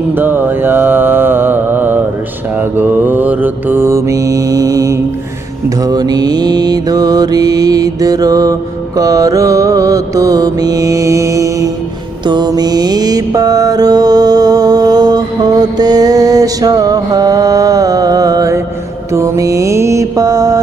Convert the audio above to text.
দয়ার সাগর তুমি, ধনী দরিদ্র কর তুমি, তুমি পারো হতে সহায়, তুমি পারো।